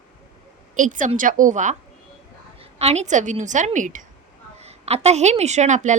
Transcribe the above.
1 चमचा ओवा आणि चवीनुसार मीठ. आता हे मिश्रण आपल्याला